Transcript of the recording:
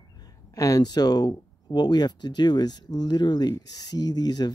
And so what we have to do is literally see these events.